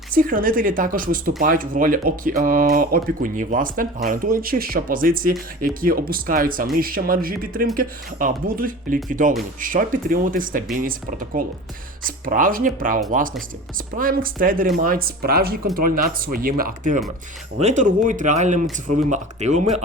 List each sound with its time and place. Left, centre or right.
0.1 s speech: right